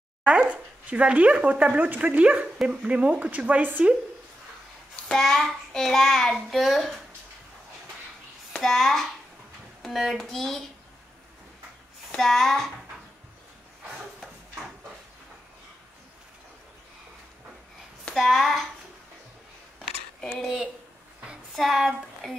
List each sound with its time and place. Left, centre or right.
0.2 s speech: right
2.4 s speech: centre; by 3.8 s right
5.1 s a child's voice: centre
8.5 s a child's voice: centre
10.1 s a child's voice: centre
12.2 s a child's voice: centre
18.1 s a child's voice: centre
20.3 s a child's voice: centre